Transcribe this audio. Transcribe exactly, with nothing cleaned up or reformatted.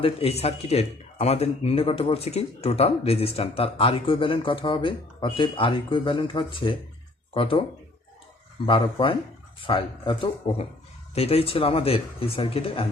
এই সার্কিটের আমাদের নির্ণয় করতে বলছে কি টোটাল রেজিস্ট্যান্স, তার আর ইকুইভ্যালেন্ট কত হবে? অতএব আর ইকুইভ্যালেন্ট হচ্ছে কত? বারো পয়েন্ট ফাইভ এত ওহম। তো এটাই ছিল আমাদের এই সার্কিটের।